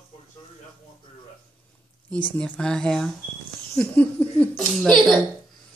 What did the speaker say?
He sniffing her hair. Love her.